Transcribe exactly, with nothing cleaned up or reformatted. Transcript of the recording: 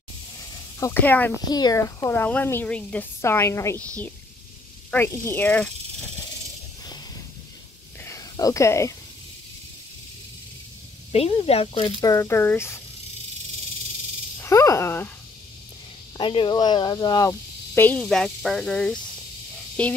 Okay, I'm here. Hold on, let me read this sign right here. Right here. Okay. Baby back rib burgers. Huh. I didn't realize about baby back burgers. Baby.